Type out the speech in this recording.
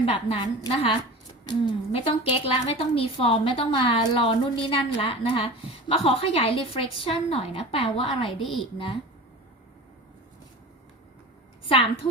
แบบนั้นนะคะไม่ต้องเก๊กละ ไม่ต้องมีฟอร์ม ไม่ต้องมารอนู่นนี่นั่นละนะคะ มาขอขยาย reflection หน่อยนะ แปลว่าอะไรได้อีกนะ สาม